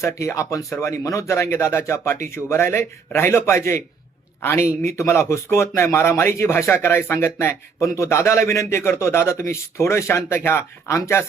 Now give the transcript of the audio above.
साठी आपण सर्वांनी मनोज जरांगे दादाच्या पाठीशी उभं राहिलं पाहिजे. आणि मी तुम्हाला हुसकवत नाही, मारामारीची भाषा करायला सांगत नाही, परंतु दादाला विनंती करतो, दादा, तुम्ही थोडं शांत घ्या. आमच्या.